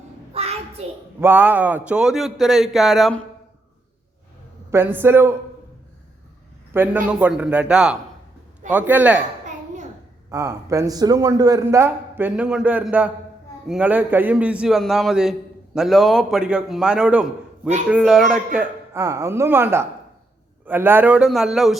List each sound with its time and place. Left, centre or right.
0.4 s a sound: right
0.8 s a woman's voice: right
1.2 s a man's voice: centre
4.7 s a man's voice: centre
6.7 s a man's voice: centre
10.2 s a man's voice: centre